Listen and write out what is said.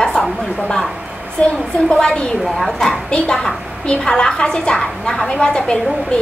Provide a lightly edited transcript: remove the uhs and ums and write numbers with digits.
20,000 กว่าบาทซึ่งก็ว่าดีอยู่แล้วแต่ติ๊กอะค่ะมีภาระค่าใช้จ่ายนะคะไม่ว่าจะเป็นลูกเรียน